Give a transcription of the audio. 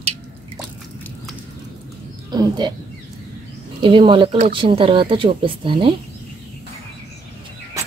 అంతే. ఇవి మొలకలు వచ్చిన తర్వాత చూపిస్తానే.